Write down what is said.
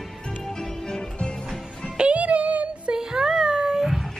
Aiden, say hi.